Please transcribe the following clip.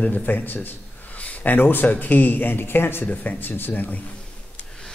Defences, and also key anti-cancer defence, incidentally.